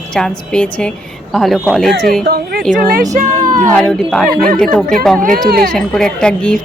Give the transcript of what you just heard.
Chance পেয়েছে ভালো কলেজে এবং ভালো ডিপার্টমেন্টে, তো ওকে কংগ্রেচুলেশন করে একটা গিফট।